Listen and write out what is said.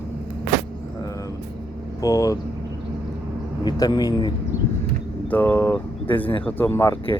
По вітаміни до дизельних авто марки.